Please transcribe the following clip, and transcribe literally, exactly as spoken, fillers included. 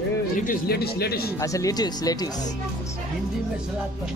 Lettuce lettuce lettuce. আচ্ছা, lettuce lettuce. Hindi में सलाद।